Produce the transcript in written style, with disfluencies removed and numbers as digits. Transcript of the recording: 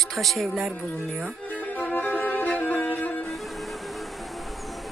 Taş evler bulunuyor.